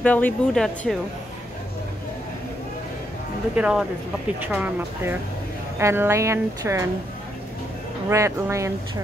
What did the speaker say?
Belly Buddha too. Look at all this lucky charm up there. And lantern, red lantern.